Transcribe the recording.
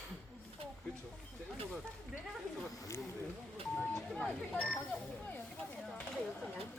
그렇죠. 센서가 닿는데. 전혀 오후에 연습해요. 근데 여기서 양치.